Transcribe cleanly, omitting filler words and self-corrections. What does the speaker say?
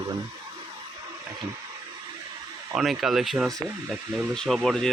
দেখেন অনেক কালেকশন আছে। দেখেন এগুলো সব অরিজিনাল।